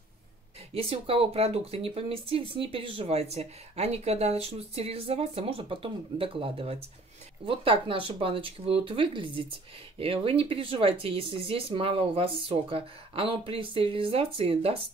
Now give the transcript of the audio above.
Если у кого продукты не поместились, не переживайте. Они когда начнут стерилизоваться, можно потом докладывать. Вот так наши баночки будут выглядеть. Вы не переживайте, если здесь мало у вас сока. Оно при стерилизации даст.